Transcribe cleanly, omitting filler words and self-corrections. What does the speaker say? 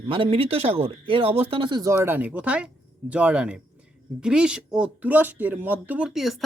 মানে মৃত সাগর, এর অবস্থান আছে জর্ডানে। কোথায়? জর্ডানে। গ্রিস ও তুরস্কের মধ্যবর্তী স্থান।